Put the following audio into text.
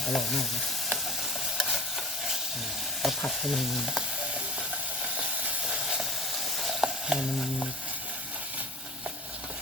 อร่อยมากนะ ก็ผัดให้มัน